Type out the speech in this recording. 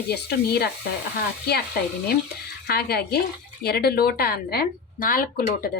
ಎಷ್ಟು ನೀರು ಅಕ್ಕಿ ಹಾಕ್ತಾಯಿದ್ದೀನಿ. ಹಾಗಾಗಿ 2 ಲೋಟ ಅಂದರೆ 4 ಲೋಟದ.